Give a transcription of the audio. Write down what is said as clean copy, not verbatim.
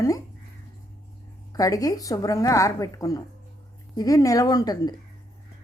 కడిగి శుభ్రంగా ఆరబెట్టుకున్నాం. ఇది నిలవ ఉంటుంది.